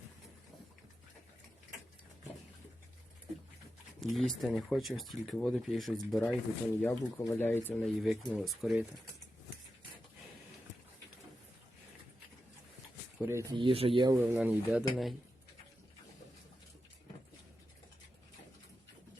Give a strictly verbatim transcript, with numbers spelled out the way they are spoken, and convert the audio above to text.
Їсти не хоче, ось тільки воду п'є, щось збирає, тут он яблуко валяється, в неї викинуло з корита. В кориті їжа є, але вона не йде до неї.